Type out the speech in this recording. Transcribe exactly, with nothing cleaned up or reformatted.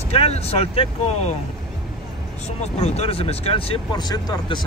Mezcal Solteco. Somos productores de mezcal cien por ciento artesanal.